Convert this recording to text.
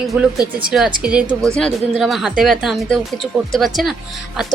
এগুলো কেচেছিল আজকে, যেহেতু বলছি না দুদিন ধরে আমার হাতে ব্যথা, আমি তো কিছু করতে পারছি না। আর।